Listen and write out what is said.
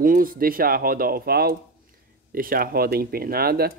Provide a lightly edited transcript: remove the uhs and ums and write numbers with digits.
Alguns deixam a roda oval, deixam a roda empenada.